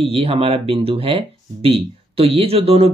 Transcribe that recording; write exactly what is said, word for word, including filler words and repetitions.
ये हमारा बिंदु है बी। तो ये जो दोनों।